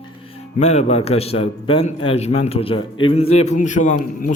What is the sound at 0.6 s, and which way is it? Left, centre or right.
A man's voice, left.